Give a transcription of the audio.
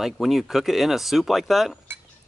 Like when you cook it in a soup like that,